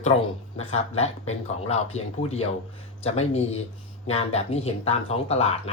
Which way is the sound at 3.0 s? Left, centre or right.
Centre.